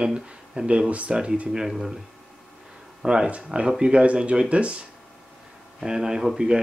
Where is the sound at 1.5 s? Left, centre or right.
Centre.